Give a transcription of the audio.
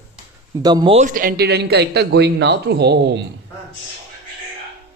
The most entertaining character going now to home.